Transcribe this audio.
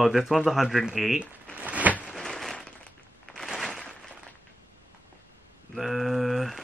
Oh, this one's 108.